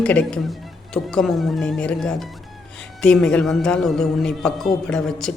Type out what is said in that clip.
கிடைக்கும். துக்கமும் உன்னை நெருங்காது. தீமைகள் வந்தால் அது உன்னை பக்குவப்பட வச்சு.